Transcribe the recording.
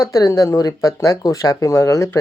90ರಿಂದ 124 shopping ಮಾಲ್ಗಳಲ್ಲಿ.